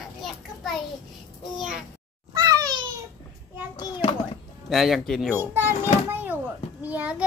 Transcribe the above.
เมียก็ไปเมียไป ยังกินอยู่ นะยังกินอยู่ ตอนเมียไม่อยู่เมียก็